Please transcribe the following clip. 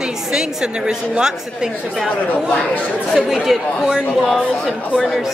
These things, and there was lots of things about corn. So we did corn walls and corner.